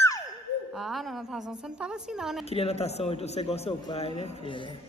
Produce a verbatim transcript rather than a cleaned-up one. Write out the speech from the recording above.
Ah, na natação você não tava assim não, né? Queria natação, você igual seu pai, né, filha?